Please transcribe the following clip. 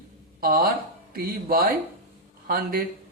R T by 100।